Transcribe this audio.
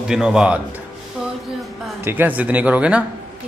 दिनों बाद, ठीक है, जिद नहीं करोगे ना?